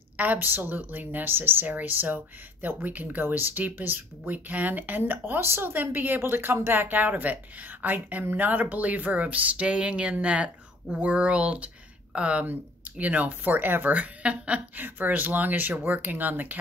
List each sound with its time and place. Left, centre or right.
0.2 s speech: right
13.9 s speech: right
14.8 s speech: right